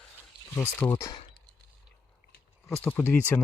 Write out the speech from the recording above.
Просто подивіться на.